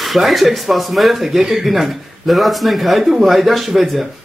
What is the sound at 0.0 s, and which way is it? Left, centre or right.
Speech, centre.